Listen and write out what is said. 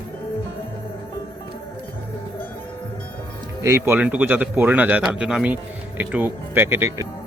এই পলেনটুকু যাতে পড়ে না যায় তার জন্য আমি একটু প্যাকেটে।